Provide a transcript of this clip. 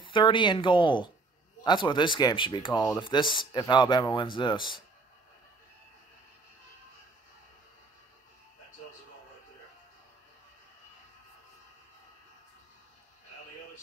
30 and goal. That's what this game should be called if Alabama wins this.